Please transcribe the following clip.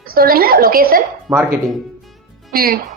சொல்லுங்க, location? Marketing. ம்.